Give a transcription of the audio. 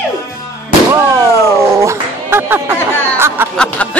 Whoa!